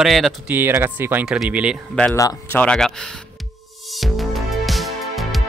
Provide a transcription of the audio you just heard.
Da tutti i ragazzi qua incredibili. Bella, ciao raga.